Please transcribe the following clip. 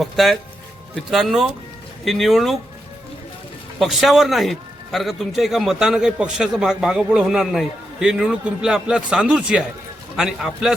बघतायत मित्रांनो, ही निवडणूक पक्षावर नाही, कारण का तुमच्या एका मतानं काही पक्षाचं मागंपुढं होणार नाही. ही निवडणूक तुमच्या आपल्या चांदूरची आहे आणि आपल्या.